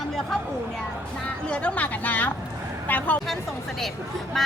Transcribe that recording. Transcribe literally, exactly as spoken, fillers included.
เรือเข้าอู่เนี่ยนะเรือต้องมากับน้ำแต่พอท่านทรงเสด็จมา